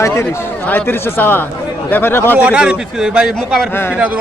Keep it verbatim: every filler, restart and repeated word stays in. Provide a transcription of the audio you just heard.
সাঁত্রিশ, সাঁত্রিশশো চাওয়া। ব্যাপারীরা বলছে কিছু? ভাই, মোকামের।